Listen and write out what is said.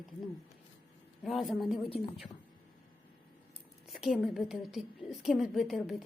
Ну, разом, а не в одиночку. З кимось будете робити.